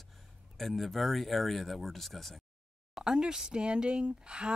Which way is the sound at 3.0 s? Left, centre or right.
Centre.